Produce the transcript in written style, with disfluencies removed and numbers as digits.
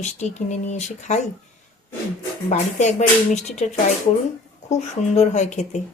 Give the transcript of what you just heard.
মিষ্টি কিনে নিয়ে এসে খাই। বাড়িতে একবার এই মিষ্টিটা ট্রাই করুন, খুব সুন্দর হয় খেতে।